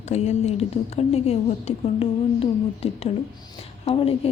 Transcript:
ಕೈಯಲ್ಲಿ ಹಿಡಿದು ಕಣ್ಣಿಗೆ ಒತ್ತಿಕೊಂಡು ಒಂದು ಮುತ್ತಿಟ್ಟಳು. ಅವಳಿಗೆ.